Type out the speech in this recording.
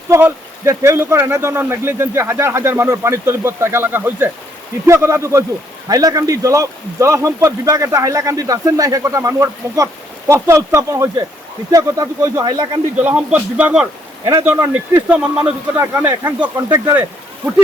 হ'ল যে তেওঁলোকৰ এনেধৰণৰ নেগলিজেঞ্চি হাজাৰ হাজাৰ মানুহৰ পানীত তলিবত থকা লগা হৈছে। তৃতীয় কথাটো কৈছোঁ, হাইলাকান্দি জলসম্পদ বিভাগ এটা হাইলাকান্দিত আছে নাই, সেই কথা মানুহৰ মুখত প্ৰশ্ন উত্থাপন হৈছে। তৃতীয় কথাটো কৈছোঁ, হাইলাকান্দি জলসম্পদ বিভাগৰ এনেধৰণৰ নিকৃষ্ট মন মানসিকতাৰ কাৰণে একাংশ কণ্ট্ৰেক্টাৰে কোটি।